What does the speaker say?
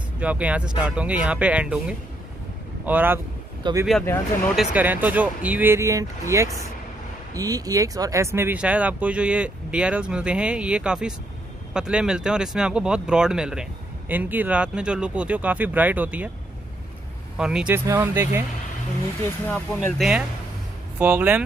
जो आपके यहाँ से स्टार्ट होंगे, यहाँ पे एंड होंगे। और आप कभी भी आप ध्यान से नोटिस करें तो जो E variant, EX, E, EX और S में भी शायद आपको जो ये DRLs मिलते हैं ये काफ़ी पतले मिलते हैं और इसमें आपको बहुत ब्रॉड मिल रहे हैं। इनकी रात में जो लुक होती है वो काफ़ी ब्राइट होती है। और नीचे इसमें हम देखें तो नीचे इसमें आपको मिलते हैं फॉग लैम्प।